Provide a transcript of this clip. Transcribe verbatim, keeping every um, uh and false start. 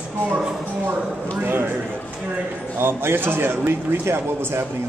Score of four, three. All right, here we go. Um, I guess just, yeah, re- recap what was happening.